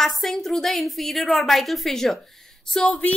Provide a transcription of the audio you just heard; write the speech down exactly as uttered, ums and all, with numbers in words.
Passing through the inferior orbital fissure. So we